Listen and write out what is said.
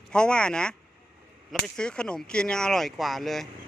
เพราะว่านะ เราไปซื้อขนมกินยังอร่อยกว่าเลย